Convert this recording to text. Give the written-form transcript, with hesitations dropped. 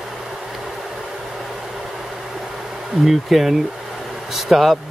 You can stop